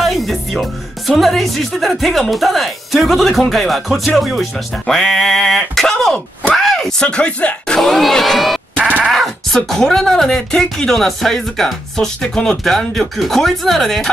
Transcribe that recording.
いんですよ。そんな練習してたら手が持たない。ということで今回はこちらを用意しました。 Come on！さあ、こいつだ。こんにゃく。そう、これならね、適度なサイズ感、そしてこの弾力。こいつならね、